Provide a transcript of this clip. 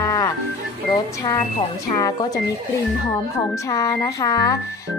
รสชาติของชาก็จะมีกลิ่นหอมของชานะคะ